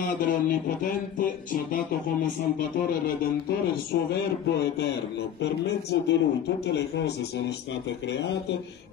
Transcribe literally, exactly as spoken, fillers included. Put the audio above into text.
Padre Onnipotente ci ha dato come Salvatore e Redentore il suo Verbo eterno. Per mezzo di Lui tutte le cose sono state create.